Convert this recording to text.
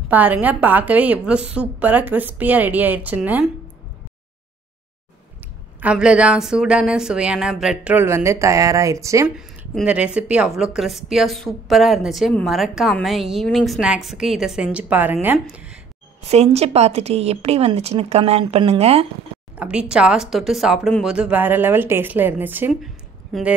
பாருங்கள், பார்க்கவே எவ்வளோ சூப்பராக கிறிஸ்பியாக ரெடி ஆயிடுச்சுன்னு. அவ்வளோதான், சூடான சுவையான பிரெட் ரோல் வந்து தயாராகிடுச்சு. இந்த ரெசிபி அவ்வளோ கிறிஸ்பியாக சூப்பராக இருந்துச்சு. மறக்காமல் ஈவினிங் ஸ்நாக்ஸுக்கு இதை செஞ்சு பாருங்கள். செஞ்சு பார்த்துட்டு எப்படி வந்துச்சுன்னு கமெண்ட் பண்ணுங்கள். அப்படி சாஸ் தொட்டு சாப்பிடும்போது வேறு லெவல் டேஸ்ட்டில் இருந்துச்சு. இந்த